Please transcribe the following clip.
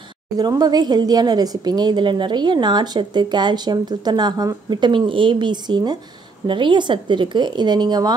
இது ரொம்பவே ஹெல்த்தியான ரெசிபிங்க. இதில் நிறைய நார்ச்சத்து, கால்சியம், துத்தநாகம், விட்டமின் ஏபிசின்னு நிறைய சத்து இருக்குது. இதை நீங்கள்